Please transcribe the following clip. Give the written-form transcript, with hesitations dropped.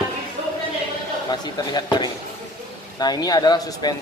Masih terlihat kering. Nah, ini adalah